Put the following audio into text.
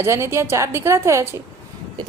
રાજાને ત્યાં ચાર દીકરા થયા છે.